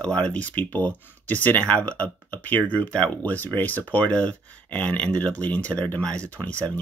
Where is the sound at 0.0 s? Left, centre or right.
Centre.